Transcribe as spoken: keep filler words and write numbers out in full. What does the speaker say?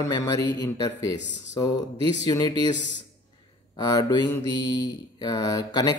Memory interface. So this unit is uh, doing the uh, connection.